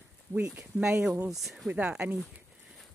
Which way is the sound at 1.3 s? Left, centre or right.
Centre.